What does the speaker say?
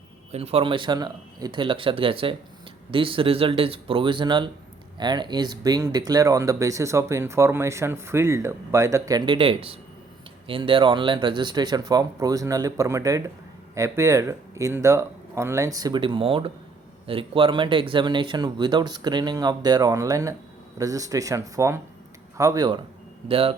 Information इथे लक्षात घ्यायचं आहे. This result is provisional and is being declare on the basis of information filled by the candidates in their online registration form. Provisionally permitted appear in the online CBT mode requirement examination without screening of their online registration form. However, the